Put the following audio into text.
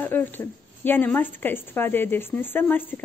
Örtün. Yəni mastika istifadə edirsinizsə, mastika.